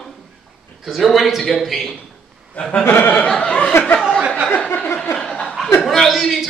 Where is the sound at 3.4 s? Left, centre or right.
Left.